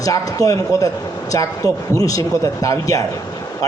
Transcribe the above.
જાગતો એમ કોતે, જાગતો પુરુષ એમ કોતે તાવિયાડ.